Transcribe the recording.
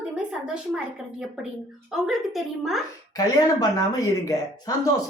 எப்போதுமே சந்தோஷமா இருக்கிறது எப்படின்னு உங்களுக்கு தெரியுமா? கல்யாணம் பண்ணாம இருங்க, சந்தோஷம்.